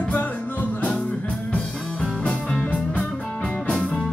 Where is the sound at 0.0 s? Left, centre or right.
Left.